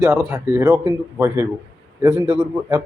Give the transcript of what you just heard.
আরও থাকে, এরাও কিন্তু ভয় পাইব। এরা চিন্তা করবো।